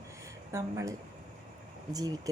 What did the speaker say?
നമ്മൾ ജീവിക്കുന്ന.